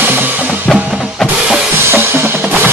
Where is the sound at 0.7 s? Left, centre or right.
Right.